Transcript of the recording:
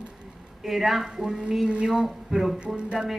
Era un niño profundamente